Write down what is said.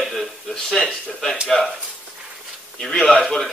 The sense to thank God. He realized what had